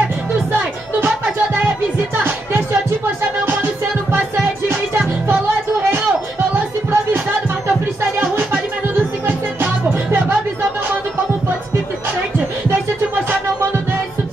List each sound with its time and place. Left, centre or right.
4.6 s music: right